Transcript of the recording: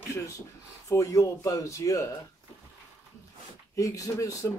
Pictures for your beaux yeux. He exhibits them.